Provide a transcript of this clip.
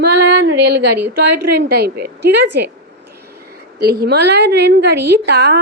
Himalayan রেলগাড়ি, toy train টাইপের, ঠিক আছে? তাহলে হিমালয়ান রেলগাড়ি তা।